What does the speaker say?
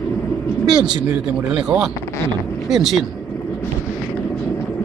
Bensin ini te modelnya, kawan. Bensin.